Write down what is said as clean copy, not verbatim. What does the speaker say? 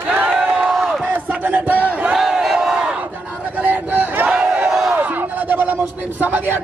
අපේ සටනට, ජන අරගලයට, සිංහල දෙමළ මුස්ලිම් සමගියට.